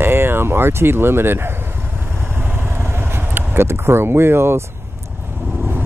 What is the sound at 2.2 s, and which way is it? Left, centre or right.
Vehicle, right.